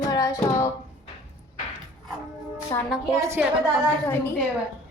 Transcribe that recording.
সব রান্না করছে, এখন কমপ্লিট হয়নি।